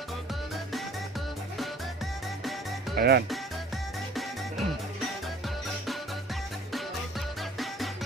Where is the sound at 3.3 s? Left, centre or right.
Centre.